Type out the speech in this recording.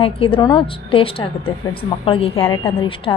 ಹಾಕಿದ್ರೂ ಟೇಸ್ಟ್ ಆಗುತ್ತೆ ಫ್ರೆಂಡ್ಸ್. ಮಕ್ಕಳಿಗೆ ಕ್ಯಾರೆಟ್ ಅಂದರೆ ಇಷ್ಟ.